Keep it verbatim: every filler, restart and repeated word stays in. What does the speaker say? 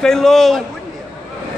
Stay low.